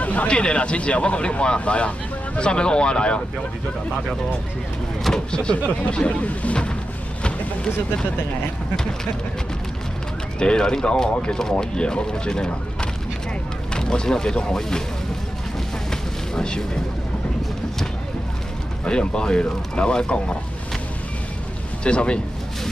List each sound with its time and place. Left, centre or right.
0.0 s a sound: left
0.3 s speech: left
5.1 s speech: left
10.4 s speech: centre
13.7 s speech: centre
15.9 s a sound: centre
18.9 s speech: left
21.8 s speech: left